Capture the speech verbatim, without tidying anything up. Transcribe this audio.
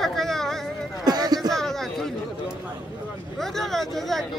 Kenya anacheza akili. Wote anacheza akili.